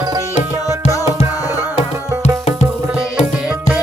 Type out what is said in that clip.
প্রিয়তমা, ভুলে যেতে।